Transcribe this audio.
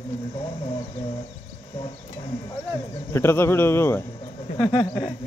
फिटरचा video घेऊ काय?